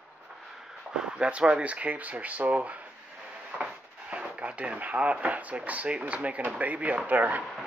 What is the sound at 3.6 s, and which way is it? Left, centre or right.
Drawer open or close, centre.